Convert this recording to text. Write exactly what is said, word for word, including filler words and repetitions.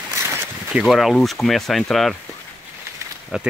Que agora a luz começa a entrar até.